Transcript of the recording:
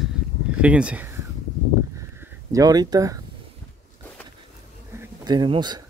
Fíjense, ya ahorita tenemos.